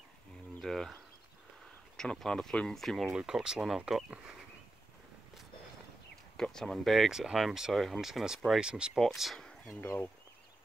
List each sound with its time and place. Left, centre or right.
0.6 s speech: centre
2.0 s speech: centre
3.1 s speech: centre
6.3 s speech: centre
7.1 s speech: centre
8.5 s speech: centre
8.9 s speech: centre
9.4 s a sound: centre